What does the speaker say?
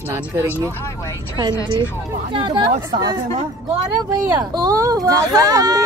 स्नान करेंगे। हाँ जी। पानी तो बहुत साफ है माँ। गौरव भैया। ओ वाह।